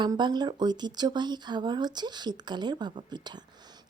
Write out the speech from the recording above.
গ্রাম বাংলার ঐতিহ্যবাহী খাবার হচ্ছে শীতকালের ভাপা পিঠা।